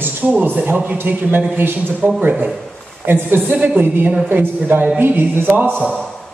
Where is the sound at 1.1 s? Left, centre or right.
Right.